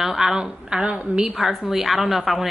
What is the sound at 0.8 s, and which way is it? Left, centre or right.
Speech, right.